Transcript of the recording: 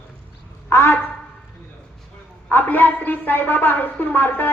आज आपल्या श्री साईबाबा हायस्कूल मारतळा.